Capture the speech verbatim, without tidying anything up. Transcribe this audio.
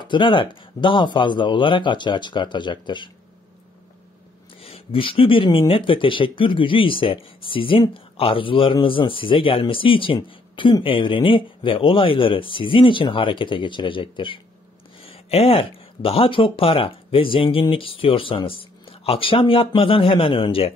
Arttırarak daha fazla olarak açığa çıkartacaktır. Güçlü bir minnet ve teşekkür gücü ise sizin arzularınızın size gelmesi için tüm evreni ve olayları sizin için harekete geçirecektir. Eğer daha çok para ve zenginlik istiyorsanız, akşam yatmadan hemen önce.